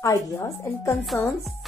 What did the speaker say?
ideas and concerns.